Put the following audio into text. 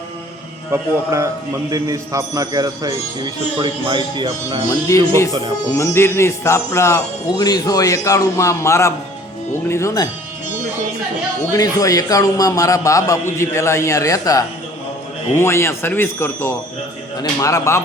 બાપુ, આપણા મંદિરની સ્થાપના ક્યારે થઈ એ વિશે થોડીક માહિતી આપના ભક્તોને આપો. મંદિરની સ્થાપના 1991માં મારા 1900 ને 1991માં મારા બા બાપુજી પહેલાં અહીંયા રહેતા. હું અહીંયા સર્વિસ કરતો અને મારા બા.